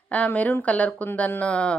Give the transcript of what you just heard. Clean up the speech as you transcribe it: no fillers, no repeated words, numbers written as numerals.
Maroon colour kundan.